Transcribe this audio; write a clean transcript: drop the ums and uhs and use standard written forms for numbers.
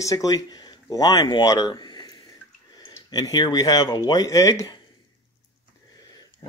Basically lime water. And here we have a white egg.